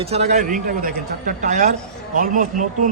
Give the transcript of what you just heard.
এছাড়া গাড়ির রিংটাকে দেখেন, চারটা টায়ার অলমোস্ট নতুন।